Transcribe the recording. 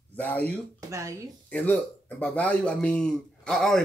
Value. Value. And look, and by value, I mean, I already